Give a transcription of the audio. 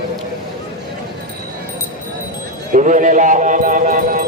ఇదే నెల.